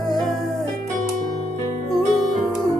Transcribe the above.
Ooh.